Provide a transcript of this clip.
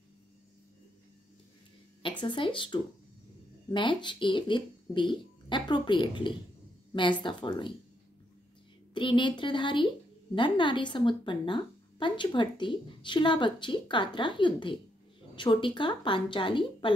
Exercise 2. Match A with B appropriately. Match the following. Trinetradhari, Nar Nari Samutpanna, Panchbharti, Shilabakshi, Katra Yuddhe, Chotika, Panchali,